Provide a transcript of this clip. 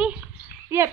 Lihat.